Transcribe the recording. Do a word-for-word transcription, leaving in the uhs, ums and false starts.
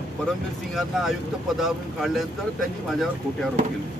परमबीर सिंगांना आयुक्त पदावरून काढल्यानंतर त्यांनी माझ्यावर खोटे आरोप केले.